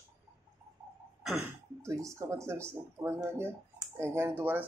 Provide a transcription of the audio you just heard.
तो इसका मतलब समझ में आ गया, यानी दोबारा।